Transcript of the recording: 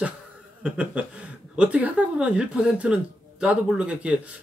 어떻게 하다 보면 1%는 나도 모르게 이렇게.